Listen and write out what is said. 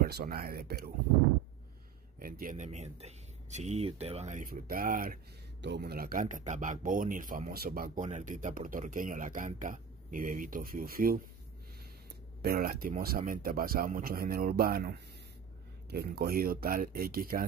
personajes de Perú. ¿Entienden, mi gente? Sí, ustedes van a disfrutar. Todo el mundo la canta. Está Bad Bunny, el famoso Bad Bunny, artista puertorriqueño, la canta. Mi bebito Fiu Fiu. Pero lastimosamente ha pasado mucho género urbano que han cogido tal X.